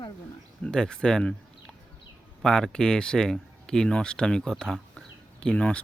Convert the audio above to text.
দেখছেন পার্কে এসে কি নষ্টামি কথা, কি নষ্ট।